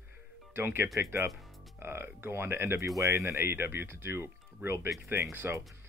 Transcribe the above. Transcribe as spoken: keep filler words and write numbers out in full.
Don't get picked up, uh, go on to N W A and then A E W to do real big things. So.